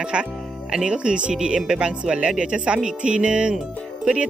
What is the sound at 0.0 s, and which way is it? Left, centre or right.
Speech, right.